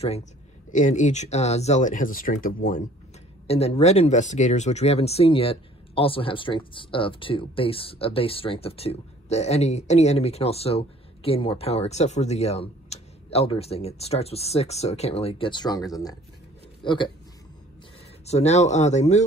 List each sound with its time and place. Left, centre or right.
0.0 s speech: left
18.2 s speech: left